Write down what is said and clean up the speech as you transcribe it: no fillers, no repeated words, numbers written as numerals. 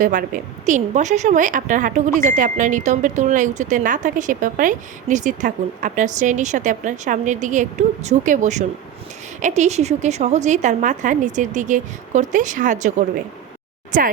পারবে। 3, বসার সময় আপনার হাঁটুগুলি যাতে আপনার নিতম্বের তুলনায় উঁচুতে না থাকে সে ব্যাপারে নিশ্চিত থাকুন। আপনার শ্রেণীর সাথে আপনার সামনের দিকে একটু ঝুঁকে বসুন। এটি শিশুকে সহজেই তার মাথা নিচের দিকে করতে সাহায্য করবে। 4।